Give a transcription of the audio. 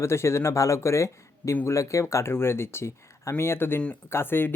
তো সেজন্য ভালো করে ডিমগুলোকে কাঠের গুঁড়া দিচ্ছি। আমি এতদিন কাছে।